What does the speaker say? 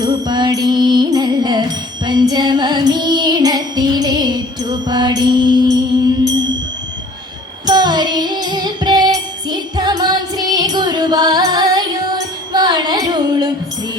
പാടി നല്ല പഞ്ചമമീണത്തിലേറ്റുപാടി. പാരിൽ പ്രസിദ്ധമാം ശ്രീ ഗുരുവായൂർ വാണരുളും ശ്രീ.